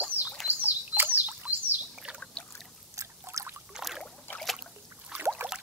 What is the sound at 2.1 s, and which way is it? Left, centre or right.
Pour, centre.